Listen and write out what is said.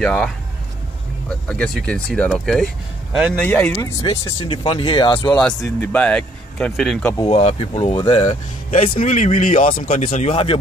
Yeah, I guess you can see that, okay? And yeah, it's really spacious in the front here as well as in the back. You can fit in a couple people over there. Yeah, it's in really, really awesome condition. You have your